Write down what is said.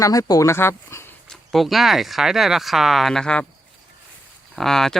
นำให้ปลูกนะครับ ปลูกง่ายขายได้ราคานะครับ จะ